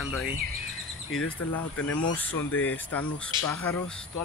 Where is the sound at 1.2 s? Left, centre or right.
Left.